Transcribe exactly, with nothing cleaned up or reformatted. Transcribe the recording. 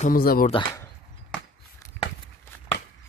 Atımız da burada.